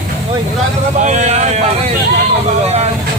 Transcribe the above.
Wala na trabaho yan, pare. Wala na trabaho yan.